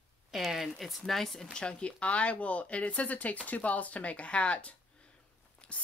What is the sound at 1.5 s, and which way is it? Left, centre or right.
Speech, left.